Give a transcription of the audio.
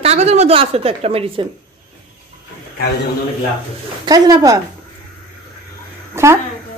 কাগজের মধ্যে আছে তো একটা মেডিসিন। কাগজের মধ্যে অনেক লাভ। খাইছেন আপা? খা।